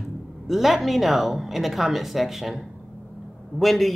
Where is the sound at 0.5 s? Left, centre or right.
Centre.